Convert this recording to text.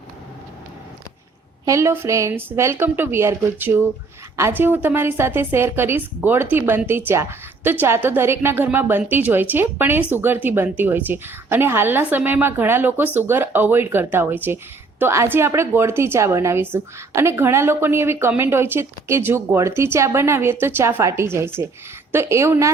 Hello friends, welcome to We Are Gujju. આજે હું તમારી સાથે શેર કરીશ ગોળથી બનતી ચા. તો ચા તો દરેકના ઘરમાં બનતી જ હોય છે, પણ એ સુગરથી બનતી હોય છે અને હાલના સમયમાં ઘણા લોકો સુગર અવોઇડ કરતા હોય છે. તો આજે આપણે ગોળથી ચા બનાવીશું અને ઘણા લોકોની એવી કમેન્ટ હોય છે કે જો ગોળથી ચા બનાવીએ તો ચા ફાટી જાય છે, તો એવું ના.